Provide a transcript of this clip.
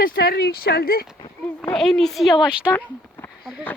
Sesler yükseldi. Biz de en iyisi yavaştan.